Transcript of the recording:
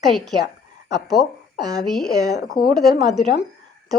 കഴിക്കുക. അപ്പോൾ കൂടുതൽ മധുരം.